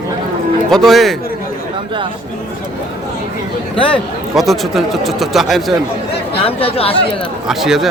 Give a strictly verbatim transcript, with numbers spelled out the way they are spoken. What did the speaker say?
কত হে? কত চাইছেন? দাম চাইছো আশি হাজার। আশি হাজার।